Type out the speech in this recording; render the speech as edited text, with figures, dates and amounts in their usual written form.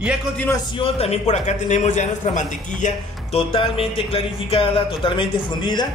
Y a continuación también por acá tenemos ya nuestra mantequilla totalmente clarificada, totalmente fundida.